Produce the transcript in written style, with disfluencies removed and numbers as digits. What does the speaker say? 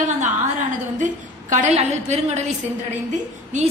அந்த ஆறானது வந்து கடல் அல்லது பெருங்கடலை சென்றடைந்து நீ.